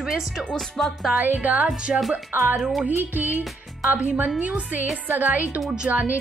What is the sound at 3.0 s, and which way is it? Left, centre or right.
Speech, right.